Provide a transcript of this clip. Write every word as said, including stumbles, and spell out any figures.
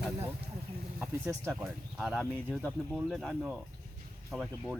থাকবো। আপনি চেষ্টা করেন। আর আমি যেহেতু আপনি বললেন, আমিও সবাইকে বলি।